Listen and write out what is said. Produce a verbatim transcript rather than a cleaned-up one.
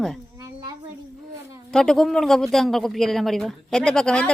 நல்லா படிப்பு. தொட்டு கும்பிடுங்க. புத்தகங்கள் குப்பிகள் எல்லாம் படிப்போம். எந்த பக்கம் எந்த?